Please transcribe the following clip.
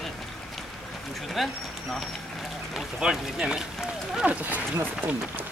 Był siódmy? No. No to wolniej biegniemy. Ale to na sekundę.